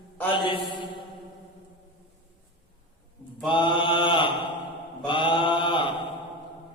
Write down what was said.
Alif, Ba, Ba.